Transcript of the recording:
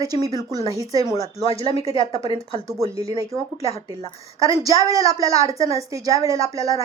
मी बिलकुल नाहीच आहे मुळात. लॉजला मी कधी आतापर्यंत फालतू बोललेली नाही किंवा कुठल्या हॉटेलला, कारण ज्या वेळेला आपल्याला अडचण असते, ज्या वेळेला आपल्याला.